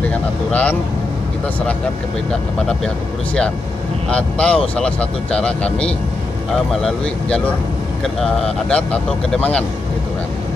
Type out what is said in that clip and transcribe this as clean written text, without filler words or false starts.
Dengan aturan kita serahkan kepada pihak kepolisian atau salah satu cara kami melalui jalur adat atau kedemangan gitu kan.